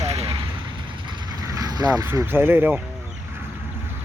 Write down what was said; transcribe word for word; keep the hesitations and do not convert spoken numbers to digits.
น้ำสูบใส่เลยเด้อ